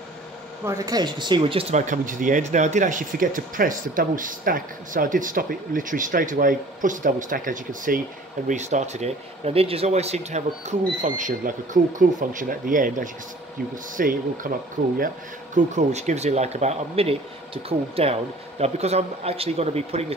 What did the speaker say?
Right, okay, as you can see, we're just about coming to the end. Now, I did actually forget to press the double stack, so I did stop it literally straight away, pushed the double stack, as you can see, and restarted it. Now, Ninjas always seem to have a cool function, like a cool, cool function at the end. As you can see, it will come up cool, yeah? Cool, cool, which gives it like about a minute to cool down. Now, because I'm actually going to be putting the